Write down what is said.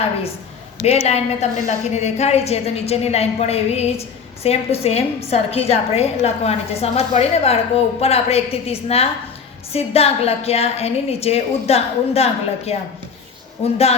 22. બે લાઈન મેં તમને લખીને દેખાડી છે, તો નીચેની લાઈન પણ એવી જ same to same સરખી જ આપણે લખવાની છે. સમજ પડી ને બાળકો? ઉપર આપણે 1થી 30ના સીધા અંક લખ્યા, એની નીચે ઊંધા અંક લખ્યા. ઊંધા.